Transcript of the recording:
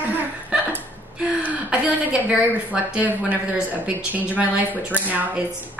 I feel like I get very reflective whenever there's a big change in my life, which right now is